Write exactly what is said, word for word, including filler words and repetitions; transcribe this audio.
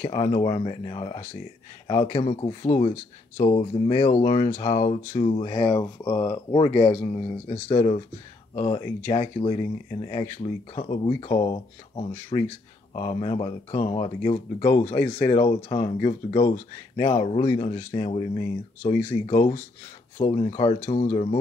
I know where I'm at now. I see it. Alchemical fluids. So if the male learns how to have uh, orgasms instead of uh, ejaculating and actually come, what we call on the streets, oh man, I'm about to come, I'm about to give up the ghost. I used to say that all the time, give up the ghost. Now I really understand what it means. So you see ghosts floating in cartoons or movies.